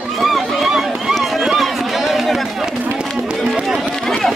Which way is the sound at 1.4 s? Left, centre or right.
Centre.